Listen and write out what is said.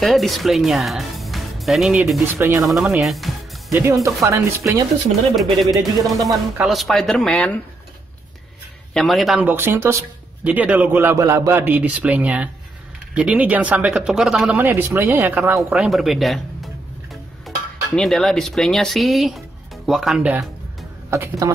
Ke displaynya. Dan ini di displaynya teman-teman ya. Jadi untuk varian displaynya tuh sebenarnya berbeda-beda juga teman-teman. Kalau Spider-Man yang mari kita unboxing tuh, jadi ada logo laba-laba di displaynya. Jadi ini jangan sampai ketukar teman-teman ya displaynya ya, karena ukurannya berbeda. Ini adalah displaynya si Wakanda. Oke, kita